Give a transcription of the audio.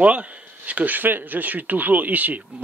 Moi, ce que je fais, je suis toujours ici.